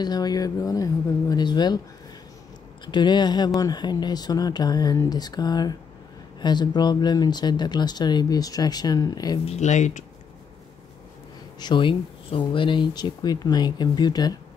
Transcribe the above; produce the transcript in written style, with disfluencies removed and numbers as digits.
How are you everyone? I hope everyone is well. Today I have one Hyundai Sonata and this car has a problem inside the cluster ABS traction, every light showing. So when I check with my computer,